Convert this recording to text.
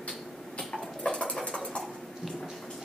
(no speech)